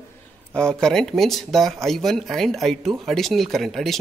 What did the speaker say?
current, means the I1 and I2 additional current.